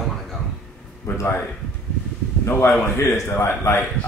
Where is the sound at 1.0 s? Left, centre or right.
Left.